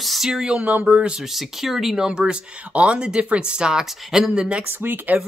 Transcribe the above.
Serial numbers or security numbers on the different stocks, and then the next week every